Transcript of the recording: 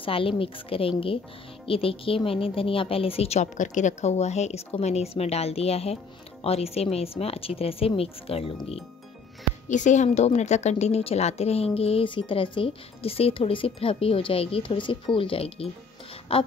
मसाले मिक्स करेंगे। ये देखिए, मैंने धनिया पहले से ही चॉप करके रखा हुआ है, इसको मैंने इसमें डाल दिया है और इसे मैं इसमें अच्छी तरह से मिक्स कर लूँगी। इसे हम 2 मिनट तक कंटिन्यू चलाते रहेंगे इसी तरह से, जिससे ये थोड़ी सी फ्लफी हो जाएगी, थोड़ी सी फूल जाएगी। अब